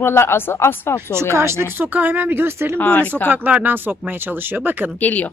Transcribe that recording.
Buralar asıl asfalt yolu yani. Şu karşıdaki sokağı hemen bir gösterelim. Böyle Harika. sokaklardan sokmaya çalışıyor. Bakın. Geliyor.